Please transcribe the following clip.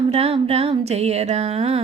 Ram Ram Jaya Ram.